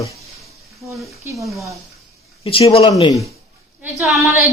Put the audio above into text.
কি বলবো আর? কিছুই বলার নেই। এই তো আমার এই।